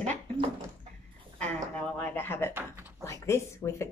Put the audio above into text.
And I'll either have it like this with the